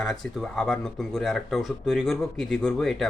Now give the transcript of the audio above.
জানাচ্ছি। তো আবার নতুন করে আরেকটা ওষুধ তৈরি করব, কী দিয়ে করবো এটা।